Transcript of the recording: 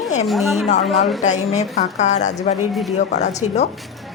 এমনি নর্মাল টাইমে ফাঁকা রাজবাড়ির ভিডিও করা ছিল।